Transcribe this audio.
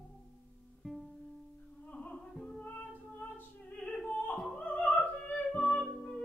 体ちも諦め。